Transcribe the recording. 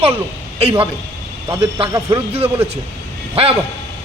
পারলো এইভাবে? তাদের টাকা ফেরত দিতে বলেছে। ভয়াবহ।